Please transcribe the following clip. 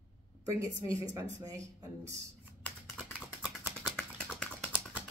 Bring it to me if it's meant for me, and.